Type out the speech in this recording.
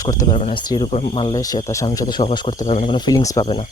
করতে পারবে না। স্ত্রীর উপর মারলে সে তার স্বামীর সাথে সহবাস করতে পারবে না, কোনো ফিলিংস পাবে না।